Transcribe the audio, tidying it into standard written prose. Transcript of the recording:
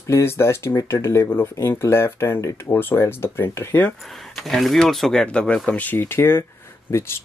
Displays the estimated level of ink left, and it also adds the printer here. And we also get the welcome sheet here, which